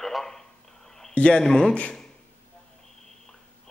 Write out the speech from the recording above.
Yann Monk.